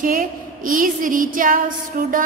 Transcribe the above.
છે. Is Richa student?